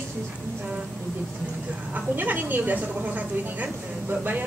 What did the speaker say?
Akunnya kan ini udah 101 ini kan, bayar.